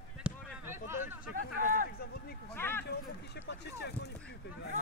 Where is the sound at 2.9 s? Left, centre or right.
Left.